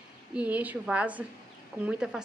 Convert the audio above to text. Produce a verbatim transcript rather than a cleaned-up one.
E enche o vaso com muita facilidade.